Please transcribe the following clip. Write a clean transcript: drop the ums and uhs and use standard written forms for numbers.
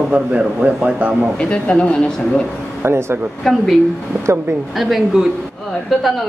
Barbero, kuya, pakita mo. Ito yung tanong, ano sagot? Ano yung sagot? Kambing. Ba't kambing? Ano ba yung goat? Oh, ito tanong.